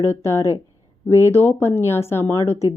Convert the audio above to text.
ಬಿಡುತ್ತಾರೆ. ವೇದೋಪನ್ಯಾಸ ಮಾಡುತ್ತಿದ್ದ.